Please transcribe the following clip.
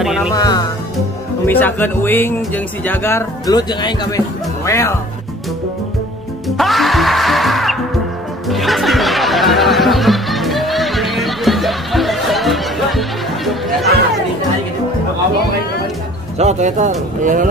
Hari ini. Memisahkan uing jeung si Jagar, gelut jeung aing kabeh. Well. So, Twitter.